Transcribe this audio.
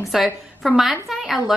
So from my understanding, a lot